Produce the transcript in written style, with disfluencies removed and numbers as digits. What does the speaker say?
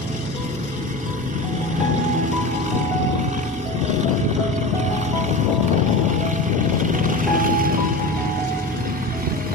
(no speech)